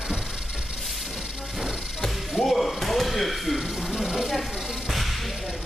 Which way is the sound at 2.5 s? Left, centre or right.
Centre.